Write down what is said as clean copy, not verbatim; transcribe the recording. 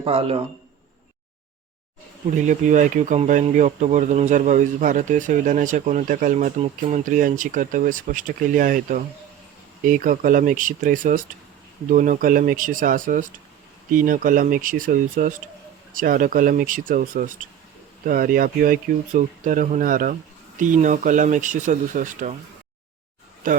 राज्यपाल. पुढील PYQ combine B October 2022. भारतीय संविधानाच्या कोणत्या कलमात मुख्यमंत्री यांची कर्तव्ये स्पष्ट केली आहेत? 1 कलम 163, 2 कलम 166, 3 कलम 167, 4 कलम 164. तर या PYQचं उत्तर होणार 3 कलम 167. तर.